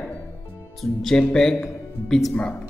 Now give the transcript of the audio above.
to JPEG bitmap.